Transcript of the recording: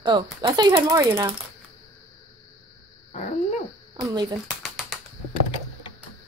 Oh, I thought you had Mario now. I don't know. I'm leaving.